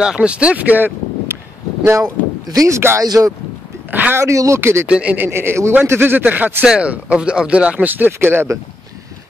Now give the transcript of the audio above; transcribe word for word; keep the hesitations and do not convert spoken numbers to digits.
Rachmastrivka. Now, these guys are, how do you look at it? And, and, and, and we went to visit the Chatzer of the, of the Rachmastrivka Rebbe.